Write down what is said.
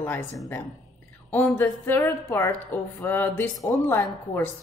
Them. On the third part of this online course,